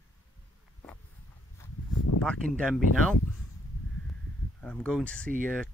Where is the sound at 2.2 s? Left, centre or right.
Centre.